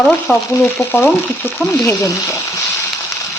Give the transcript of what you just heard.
সবগুলো উপকরণ কিছুক্ষণ ভেজে নেব।